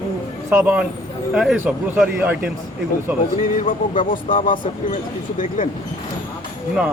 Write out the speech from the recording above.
সাবান, হ্যাঁ, এইসব গ্রোসারি আইটেমস এগুলো সব আছে। অগ্নি নির্বাপক ব্যবস্থা বা সেফটি কিছু দেখলেন? না।